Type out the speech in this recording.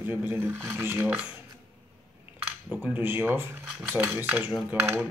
Vous avez besoin de clous de girofle. Le clou de girofle, vous savez, ça joue un grand rôle.